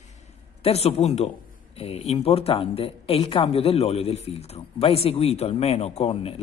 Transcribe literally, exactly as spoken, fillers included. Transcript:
Terzo punto eh, importante è il cambio dell'olio del filtro. Va eseguito almeno con